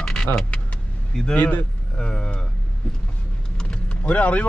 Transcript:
ഇത് ഒരു അറിവ്.